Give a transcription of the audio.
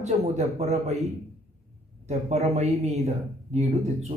తెప్పరమై మీద గీడు తెచ్చు.